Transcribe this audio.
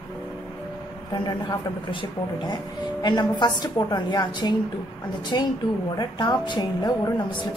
ரெண்டு ரெண்டு half double crochet போட்டுட்டேன். அண்ட் நம்ம ஃபஸ்ட்டு போட்டோம் இல்லையா செயின் 2, அந்த செயின் 2ஓட டாப் செயினில் ஒரு நம்ம ஸ்லிப்.